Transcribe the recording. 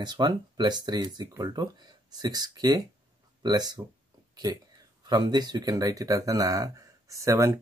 Minus 1 plus 3 is equal to 6k plus k. From this you can write it as an 7.